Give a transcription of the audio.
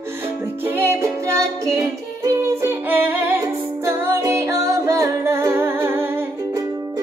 We keep it like it easy and story of our life.